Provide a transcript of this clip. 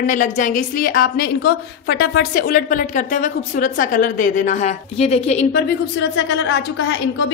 लग जाएंगे, इसलिए आपने इनको फटाफट से उलट पलट करते हुए खूबसूरत सा कलर दे देना है। ये देखिए, इन पर भी खूबसूरत सा कलर आ चुका है, इनको भी।